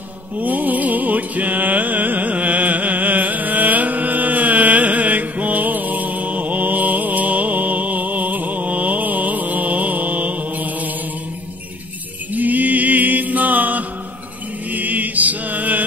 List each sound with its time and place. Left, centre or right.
0.4 s music: right
12.4 s music: right
14.7 s mantra: right